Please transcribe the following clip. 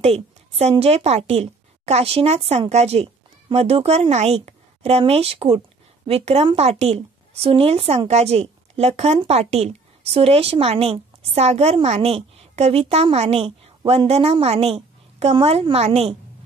Sanjay Patil, Kashinath Sankaje, Madhukar Naik, Ramesh Khut, Vikram Patil, Sunil Sankaje, Lakhan Patil, Suresh Mane, Sagar Mane, Kavita Mane, Vandana Mane, Kamal Mane.